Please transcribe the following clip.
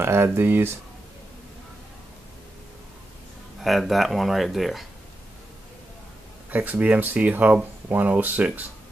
Add these. Add that one right there. XBMC Hub 106.